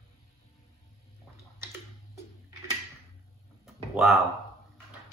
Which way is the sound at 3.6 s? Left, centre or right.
Centre.